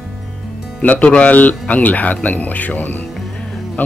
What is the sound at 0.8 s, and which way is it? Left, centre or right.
A man's voice, left.